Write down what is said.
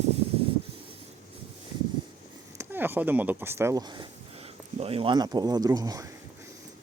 Ходимо до костелу, до Івана Павла II.